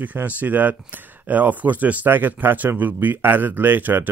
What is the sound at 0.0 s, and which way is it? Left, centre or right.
Speech, right.